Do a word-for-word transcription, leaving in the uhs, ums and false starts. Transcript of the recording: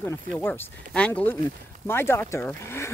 Gonna feel worse. And gluten. My doctor.